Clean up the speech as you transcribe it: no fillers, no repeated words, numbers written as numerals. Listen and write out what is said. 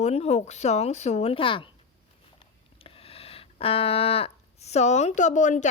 0620 ค่ะ สองตัวบนจะ